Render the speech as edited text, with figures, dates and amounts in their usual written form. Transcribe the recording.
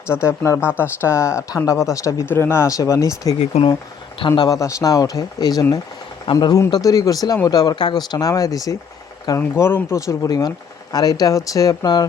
যাতে আপনার বাতাসটা, ঠান্ডা বাতাসটা ভিতরে না আসে বা নিচ থেকে কোনো ঠান্ডা বাতাস না ওঠে। এই জন্যে আমরা রুমটা তৈরি করছিলাম, ওটা আবার কাগজটা নামায় দিছি, কারণ গরম প্রচুর পরিমাণ। আর এটা হচ্ছে আপনার।